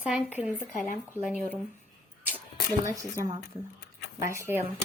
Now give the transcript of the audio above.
Sen kırmızı kalem kullanıyorum. Bununla çizeceğim altını. Başlayalım.